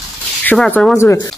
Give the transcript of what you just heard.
吃饭，昨晚做的。